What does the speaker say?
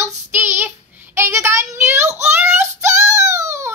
Steve, and you got new Aura Stone!